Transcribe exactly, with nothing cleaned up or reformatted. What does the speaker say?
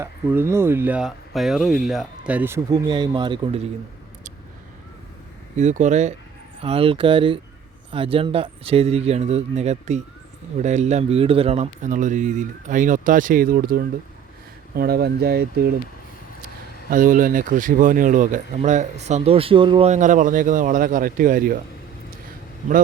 ഉഴുന്നുമില്ല, പയറുമില്ല, തരിശു ഭൂമിയായി മാറിക്കൊണ്ടിരിക്കുന്നു. ഇത് കുറേ ആൾക്കാർ അജണ്ട ചെയ്തിരിക്കുകയാണ്, ഇത് നികത്തി ഇവിടെ എല്ലാം വീട് വരണം എന്നുള്ളൊരു രീതിയിൽ. അതിനൊത്താശ ചെയ്ത് കൊടുത്തുകൊണ്ട് നമ്മുടെ പഞ്ചായത്തുകളും അതുപോലെ തന്നെ കൃഷിഭവനുകളുമൊക്കെ. നമ്മുടെ സന്തോഷ് ജോർജ് കുളങ്ങര പറഞ്ഞേക്കുന്നത് വളരെ കറക്റ്റ് കാര്യമാണ്. നമ്മുടെ.